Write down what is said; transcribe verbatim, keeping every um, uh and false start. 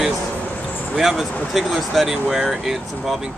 We have this particular study where it's involving